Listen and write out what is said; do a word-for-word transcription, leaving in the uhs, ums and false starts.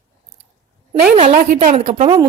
நெய் நல்லா ஹீட் ஆனதுக்கப்புறமா.